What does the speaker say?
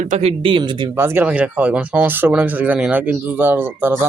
পাখির ডিম যদি বাজগিরা পাখিরা খাওয়ায় কোনো সমস্যা হবে না সঠিক জানি না, কিন্তু তারা।